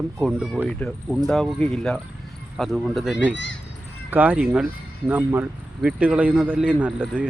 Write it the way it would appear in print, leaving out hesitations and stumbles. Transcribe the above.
കൊണ്ടുപോയിട്ട് ഉണ്ടാവുകയില്ല. അതുകൊണ്ട് തന്നെ കാര്യങ്ങൾ നമ്മൾ വിട്ടുകളയുന്നതല്ലേ നല്ലത്.